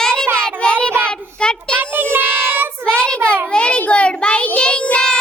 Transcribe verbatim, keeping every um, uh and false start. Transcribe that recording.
Very bad, very bad. Cutting nails, very good, very good. Biting.